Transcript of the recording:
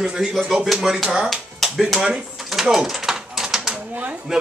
Mr. Heath, let's go. Big money time. Big money. Let's go. 1.